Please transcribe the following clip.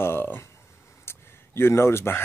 You'll notice behind.